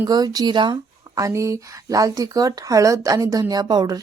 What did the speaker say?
जिरा आणि लाल तिखट, हळद आणि धनिया पावडर.